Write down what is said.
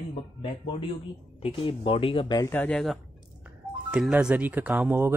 Back body होगी, ठीक है। ये बॉडी का बेल्ट आ जाएगा, तिल्ला जरी का काम होगा।